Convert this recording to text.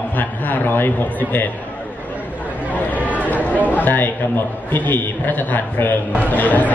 2561 ได้กำหนดพิธีพระราชทานเพลิงสรีระ